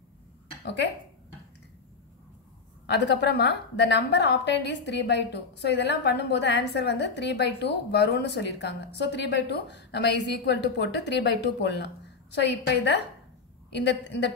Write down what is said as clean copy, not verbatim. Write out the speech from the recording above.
Okay, அதுக்கப்புறமா the number obtained is 3/2. So இதெல்லாம் பண்ணும்போது ஆன்சர் வந்து 3/2 வரும்னு சொல்லியிருக்காங்க. ஸோ 3/2 நம்ம is equal to போட்டு 3/2 போடலாம். ஸோ இப்போ இதை இந்த